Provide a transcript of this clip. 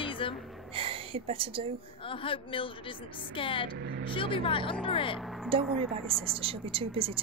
Sees 'em. He'd better do. I hope Mildred isn't scared. She'll be right under it. Don't worry about your sister. She'll be too busy to